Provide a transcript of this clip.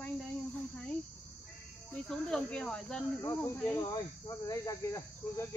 Quanh đây nhưng không thấy. Đi xuống đường kia hỏi dân thì cũng không thấy. Rồi, nó lấy ra kia rồi, xuống dưới kia.